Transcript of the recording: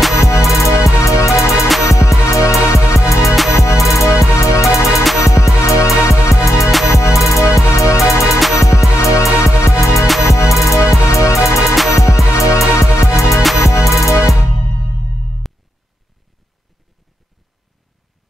(no speech)